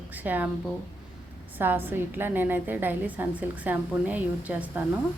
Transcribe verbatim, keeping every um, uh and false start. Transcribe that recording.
Shampoo, sauce ఇట్లా. నేనైతే daily Sunsilk షాంపూనే use చేస్తాను.